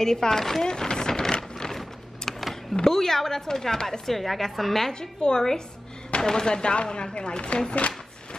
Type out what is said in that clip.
85 cents. Booyah, what I told y'all about the cereal. I got some Magic Forest. That was $1 and I think like 10 cents.